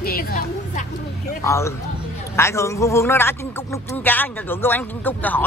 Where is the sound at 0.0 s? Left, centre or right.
Left.